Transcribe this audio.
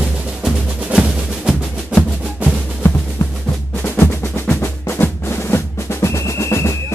(no speech)